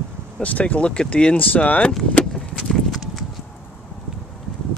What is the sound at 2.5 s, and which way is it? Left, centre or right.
Clip-clop, centre.